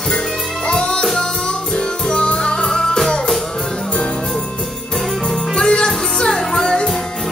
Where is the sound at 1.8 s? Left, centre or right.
Left.